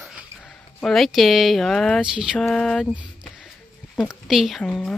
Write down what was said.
Và lấy chè rồi chỉ cho tí hằng.